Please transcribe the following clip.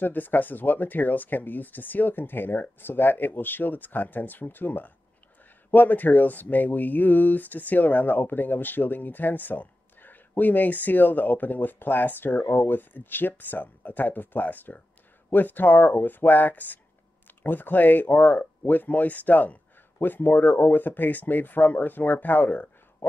Discusses what materials can be used to seal a container so that it will shield its contents from Tumah. What materials may we use to seal around the opening of a shielding utensil? We may seal the opening with plaster or with gypsum, a type of plaster, with tar or with wax, with clay or with moist dung, with mortar or with a paste made from earthenware powder,